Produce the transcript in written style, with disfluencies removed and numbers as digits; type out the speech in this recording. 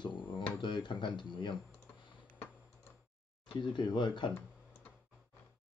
手，然后再看看怎么样。其实可以回来看。